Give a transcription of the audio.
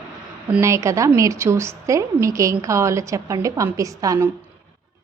ఉన్నాయి కదా, మీరు చూస్తే మీకు ఏం కావాలో చెప్పండి, పంపిస్తాను.